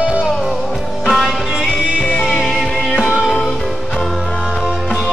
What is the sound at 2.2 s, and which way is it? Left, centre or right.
Music, centre.